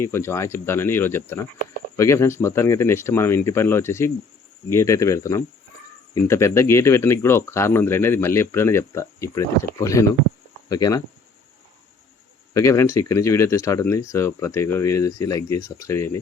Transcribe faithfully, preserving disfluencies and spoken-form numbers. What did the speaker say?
కొంచెం ఆగి చెప్తానని ఈరోజు చెప్తున్నా. ఓకే ఫ్రెండ్స్, మొత్తానికి అయితే నెక్స్ట్ మనం ఇంటి పనిలో వచ్చేసి గేట్ అయితే పెడుతున్నాం. ఇంత పెద్ద గేట్ పెట్టడానికి కూడా ఒక కారణం ఉంది, అది మళ్ళీ ఎప్పుడైనా చెప్తా, ఇప్పుడైతే చెప్పలేను. ఓకేనా? ఓకే ఫ్రెండ్స్, ఇక్కడ నుంచి వీడియో అయితే స్టార్ట్ ఉంది. సో ప్రతి ఒక్క వీడియో చూసి లైక్ చేసి సబ్స్క్రైబ్ చేయండి.